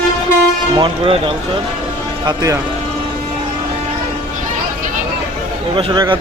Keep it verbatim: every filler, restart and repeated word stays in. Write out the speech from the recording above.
মনপুরা, ঢালচর, হাতিয়া। এ পাশে।